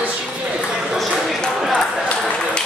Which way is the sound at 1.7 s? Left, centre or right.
Left.